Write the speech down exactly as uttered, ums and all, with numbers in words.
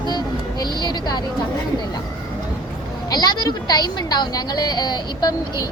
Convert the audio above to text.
വലിയൊരു കാര്യം അങ്ങനൊന്നുമില്ല. എല്ലാതും ഒരു ടൈം ഉണ്ടാവും. ഞങ്ങൾ ഇപ്പം.